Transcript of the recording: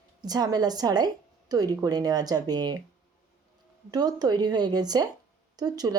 ঝামেলা ছাড়াই তৈরি করে নেওয়া যাবে। ডো তৈরি হয়ে গেছে। তো চুলা